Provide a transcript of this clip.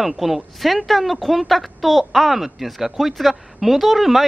この先端のコンタクトアームっていうんですか、こいつが戻る前